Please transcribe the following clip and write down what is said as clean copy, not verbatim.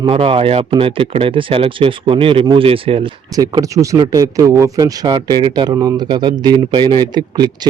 ఆ యాప్ని అయితే ఇక్కడైతే సెలెక్ట్ చేసుకొని రిమూవ్ చేసేయాలి. ఇక్కడ చూసినట్టయితే open short editor అని ఉంది కదా, దీనిపైన అయితే క్లిక్.